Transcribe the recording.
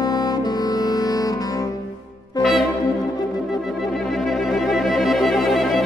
(no speech)